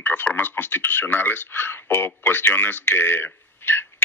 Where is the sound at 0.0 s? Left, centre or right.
Left.